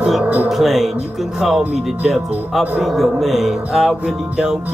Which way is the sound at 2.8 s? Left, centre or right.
Centre.